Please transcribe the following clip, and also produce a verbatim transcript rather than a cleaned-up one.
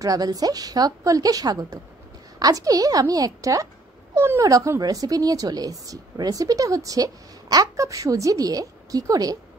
ট্রাভেলসে সকলকে স্বাগত। আজকে আমি একটা অন্যরকম রেসিপি নিয়ে চলে এসেছি। রেসিপিটা হচ্ছে এক কাপ সুজি দিয়ে কি করে